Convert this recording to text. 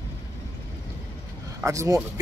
I just want the